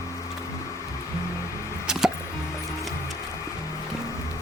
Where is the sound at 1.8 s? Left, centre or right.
Centre.